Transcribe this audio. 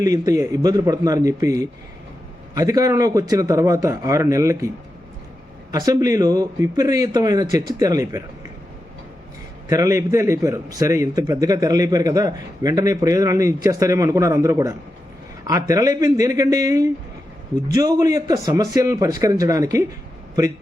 ఇంత ఇబ్బందులు పడుతున్నారని చెప్పి అధికారంలోకి వచ్చిన తర్వాత 6 నెలలకి అసెంబ్లీలో విపరీతమైన చర్చ తెరలేపారు. తెరలేపితే లేపారు. సరే, ఇంత పెద్దగా తెరలేపారు కదా, వెంటనే ప్రయోజనాలను ఇచ్చేస్తారేమో అనుకున్నారు అందరూ కూడా. ఆ తెరలేపింది దేనికండి? ఉద్యోగుల యొక్క సమస్యలను పరిష్కరించడానికి.